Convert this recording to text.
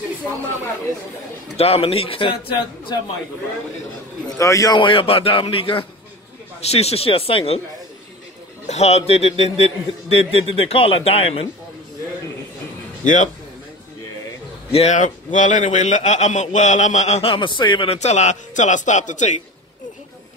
Dominique. Tell Mike. You don't want to hear about Dominique, huh? She a singer. They call her Diamond. Yep. Yeah. Well, anyway, I'm a save it until I stop the tape.